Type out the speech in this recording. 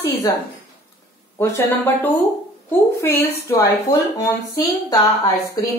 Season. Question number 2. Who feels joyful on seeing the ice cream?